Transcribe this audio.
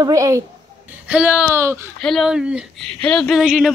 Number 8. Hello, hello, hello, villager number.